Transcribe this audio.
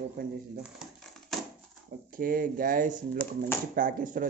Open చేసిద్దాం. Okay guys, ఇందులో ఒక మంచి ప్యాకేజ్.